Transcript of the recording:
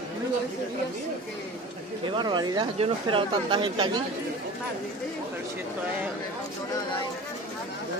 Qué barbaridad, yo no esperaba tanta gente aquí. Pero si esto es...